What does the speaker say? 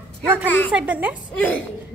You want to come inside bird nest?